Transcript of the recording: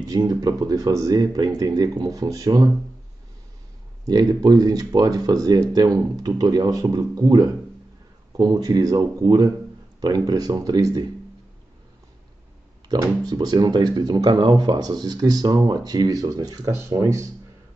Pedindo para poder fazer, para entender como funciona. E aí depois a gente pode fazer até um tutorial sobre o Cura, como utilizar o Cura para impressão 3D. Então, se você não está inscrito no canal, faça a sua inscrição, ative suas notificações.